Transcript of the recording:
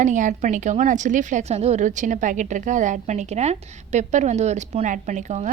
நீங்கள் ஆட் பண்ணிக்கோங்க. நான் சில்லி ஃப்ளேக்ஸ் வந்து ஒரு சின்ன பேக்கெட் இருக்குது, அதை ஆட் பண்ணிக்கிறேன். பெப்பர் வந்து ஒரு ஸ்பூன் ஆட் பண்ணிக்கோங்க.